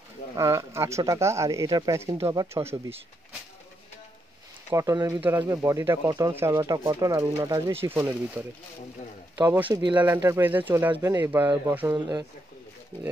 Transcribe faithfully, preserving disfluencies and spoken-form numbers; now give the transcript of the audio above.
আটশো টাকা, আর এটার প্রাইস কিন্তু আবার ছশো বিশ। কটনের ভিতরে আসবে, বডিটা কটন, সালোয়ারটা কটন, আর উন্নাটা আসবে শিফনের ভিতরে। তো অবশ্যই বিলাল এন্টারপ্রাইজে চলে আসবেন এই বসন্ত।